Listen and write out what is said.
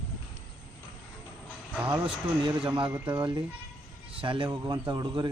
ಬಹಳಷ್ಟು ನೀರು ಜಮಾ ಆಗುತ್ತವೆ ಅಲ್ಲಿ. ಶಾಲೆಗೆ ಹೋಗುವಂಥ ಹುಡುಗರಿಗೆ.